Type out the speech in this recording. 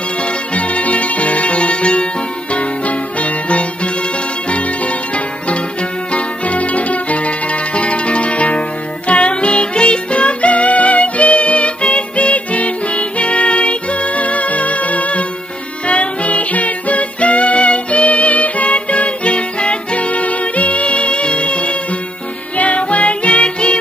Qanmi Cristo kanki qhispichiqnillayku. Qanmi Jesús kanki hatun Diospa churin. Yawallaki.